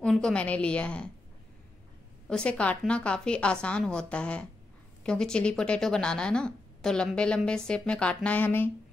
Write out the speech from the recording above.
उनको मैंने लिया है। उसे काटना काफ़ी आसान होता है क्योंकि चिली पोटैटो बनाना है ना, तो लंबे लंबे शेप में काटना है हमें।